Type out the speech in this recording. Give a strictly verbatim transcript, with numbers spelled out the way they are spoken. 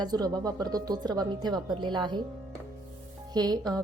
जो रवा वापरतो तोच रवा मी इथे वापरलेला आहे. हे.